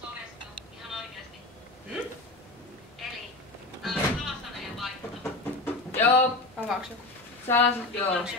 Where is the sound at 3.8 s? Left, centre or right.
Centre.